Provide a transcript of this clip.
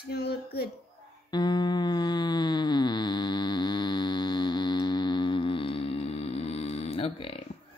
It's gonna look good. Okay.